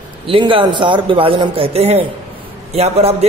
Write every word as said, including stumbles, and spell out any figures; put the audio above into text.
लिंगानुसार विभाजनम कहते हैं। यहाँ पर आप देख।